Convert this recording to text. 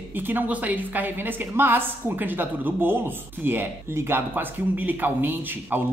E que não gostaria de ficar refém da esquerda. Mas, com a candidatura do Boulos, que é ligado quase que umbilicalmente ao